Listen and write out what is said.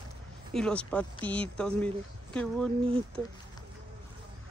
Y los patitos, miren, qué bonito.